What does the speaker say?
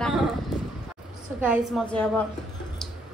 So guys, म चाहिँ अब।